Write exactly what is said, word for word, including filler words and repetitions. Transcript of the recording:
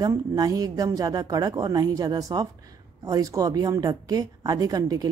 ना ही एकदम ज़्यादा कड़क और ना ही ज़्यादा सॉफ्ट। और इसको अभी हम ढक के आधे घंटे के